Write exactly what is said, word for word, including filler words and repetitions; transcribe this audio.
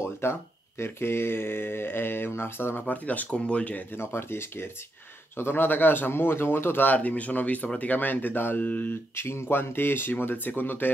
Volta, perché è una, stata una partita sconvolgente, no, a parte gli scherzi. Sono tornato a casa molto molto tardi, mi sono visto praticamente dal cinquantesimo del secondo tempo.